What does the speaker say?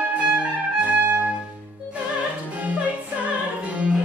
Left, right, seraphim.